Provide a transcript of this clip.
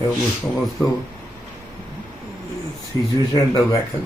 এবং সমস্ত সিচুয়েশনটা ব্যাখ্যা।